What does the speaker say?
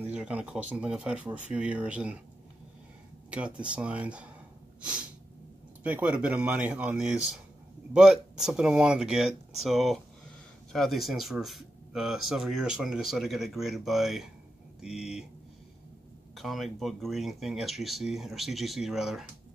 These are kind of cool, something I've had for a few years and got this signed. Spent quite a bit of money on these, but something I wanted to get. So I've had these things for several years. Finally decided to get it graded by the comic book grading thing, SGC, or CGC rather.